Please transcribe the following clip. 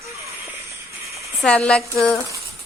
Cerelac.